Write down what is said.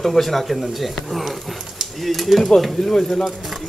어떤 것이 낫겠는지. 1번 제일 낫.